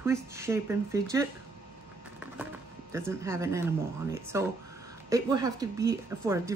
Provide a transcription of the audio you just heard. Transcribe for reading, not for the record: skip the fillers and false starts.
Twist, shape, and fidget. Doesn't have an animal on it, so it will have to be for a